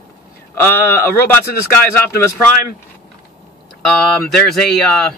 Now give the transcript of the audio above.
A Robots in Disguise Optimus Prime. There's a